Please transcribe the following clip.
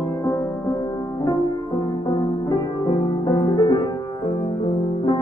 (no speech)